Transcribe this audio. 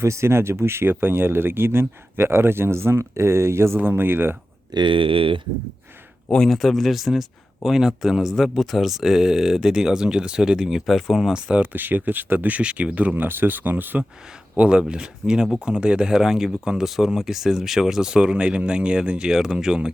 Profesyonelce bu işi yapan yerlere gidin ve aracınızın yazılımıyla oynatabilirsiniz. Oynattığınızda bu tarz dediği az önce de söylediğim gibi performansta artış, yakıtta düşüş gibi durumlar söz konusu olabilir. Yine bu konuda ya da herhangi bir konuda sormak istediğiniz bir şey varsa sorun, elimden geldiğince yardımcı olmak.